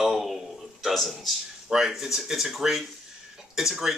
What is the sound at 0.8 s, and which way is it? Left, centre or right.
Speech, centre.